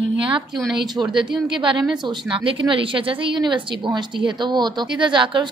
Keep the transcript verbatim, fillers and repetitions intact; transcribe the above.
हैं, आप क्यों नहीं छोड़ देती उनके बारे में सोचना। लेकिन वरीशा जैसे यूनिवर्सिटी पहुंचती है तो वो तो सीधा जाकर।